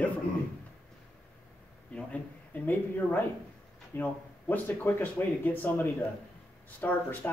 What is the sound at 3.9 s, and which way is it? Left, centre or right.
Speech, left.